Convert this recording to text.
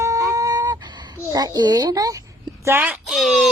จ๊ะเอ๋นะจ๊ะเอ๋